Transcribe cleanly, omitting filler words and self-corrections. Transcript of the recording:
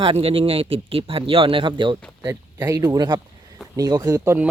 พันกันยังไงติดกิ๊บพันยอดนะครับ เดี๋ยวจะให้ดูนะครับ นี่ก็คือต้น